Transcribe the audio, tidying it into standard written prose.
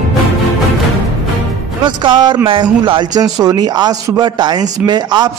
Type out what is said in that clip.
नमस्कार, मैं हूं लालचंद सोनी। आज सुबह टाइम्स में आप।